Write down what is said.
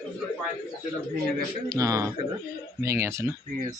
সেটা ভেঙে গেছে। হ্যাঁ, ভেঙে আছে না? ভেঙে গেছে।